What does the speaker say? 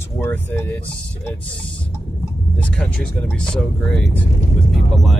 Worth it. This country's going to be so great with people like.